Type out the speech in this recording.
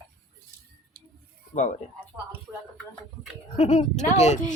বাবারে।